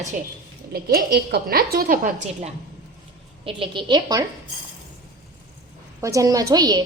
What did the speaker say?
છે, એટલે કે એક કપના ચોથા ભાગ જેટલા. એટલે કે એ પણ વજનમાં જોઈએ.